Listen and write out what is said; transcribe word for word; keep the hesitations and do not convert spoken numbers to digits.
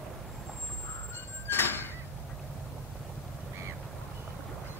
(no speech)